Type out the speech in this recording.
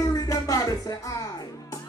Read them Bible say I.